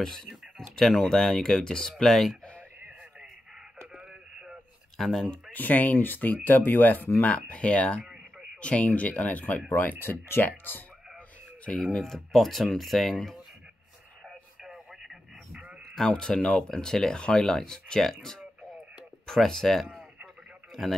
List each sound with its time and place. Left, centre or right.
0.0 s speech: centre
3.9 s radio: centre
4.9 s speech: centre
5.5 s speech: left
7.3 s speech: left
9.7 s speech: left
11.7 s speech: centre
14.6 s radio: centre
16.1 s speech: centre